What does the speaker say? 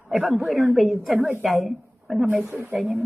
ไอ้พังผืดมันไปยึดฉันหัวใจ มันทำให้สุดใจเนี่ย